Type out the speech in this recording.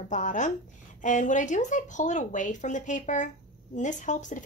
Bottom. And what I do is I pull it away from the paper, and this helps it if